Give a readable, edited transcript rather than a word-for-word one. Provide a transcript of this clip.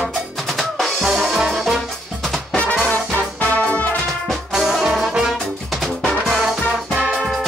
(no speech)